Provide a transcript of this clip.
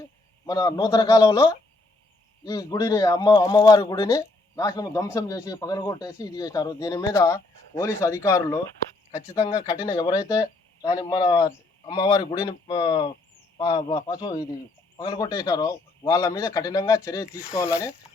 మన నూతన కాలంలో ఈ గుడిని అమ్మవారి గుడిని నాశనం ధ్వంసం చేసి పగలగొట్టేసి ఇది చేసినారు. దీని మీద పోలీసు అధికారులు ఖచ్చితంగా కఠిన ఎవరైతే దాని మన అమ్మవారి గుడిని పశువు ఇది పగలగొట్టేసినారో వాళ్ళ మీద కఠినంగా చర్య తీసుకోవాలని.